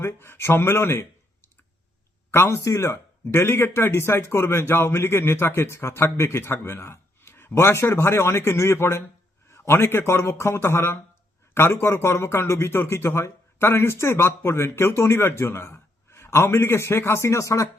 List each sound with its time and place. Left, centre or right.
0.0 s speech: left
2.3 s speech: left
2.6 s speech: left
2.9 s speech: left